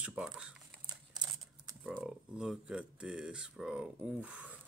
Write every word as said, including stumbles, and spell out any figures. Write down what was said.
Box. Bro, look at this, bro. Oof.